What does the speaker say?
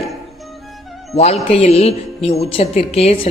வாழ்க்கையில் நீ உச்சத்திற்கே.